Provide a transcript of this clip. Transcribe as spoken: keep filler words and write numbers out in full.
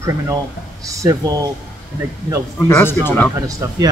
Criminal, civil, and they, you know, visas and Okay, that's good to know. all that kind of stuff. Yeah.